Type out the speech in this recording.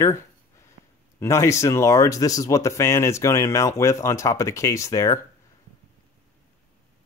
Nice and large. This is what the fan is going to mount with on top of the case there.